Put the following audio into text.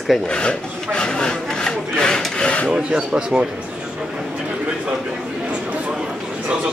Коня, да? Ну вот сейчас посмотрим.